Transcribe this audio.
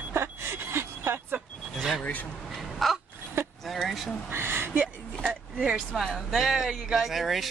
Is that racial? Oh. Is that racial? Yeah, there, smile. There you go. Is that racial?